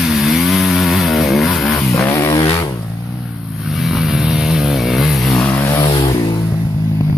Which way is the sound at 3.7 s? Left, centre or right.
Centre.